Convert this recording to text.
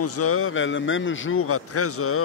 11h et le même jour à 13h.